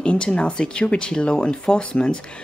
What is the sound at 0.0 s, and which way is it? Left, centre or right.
A woman's voice, left.